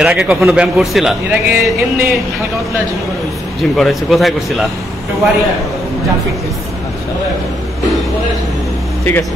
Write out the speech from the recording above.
এর আগে কখনো ব্যায়াম করছিলা? এর আগে এমনি হালকা পাতলা জিম করা হয়েছে। জিম করা হয়েছে, কোথায় করছিলা? ওয়ারি জাল ফিটনেস। আচ্ছা, ঠিক আছে।